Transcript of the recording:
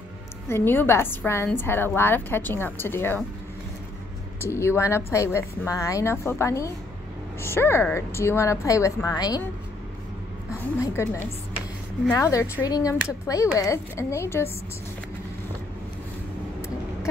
The new best friends had a lot of catching up to do. Do you want to play with my Knuffle Bunny? Sure. Do you want to play with mine? Oh my goodness. Now they're trading them to play with, and they just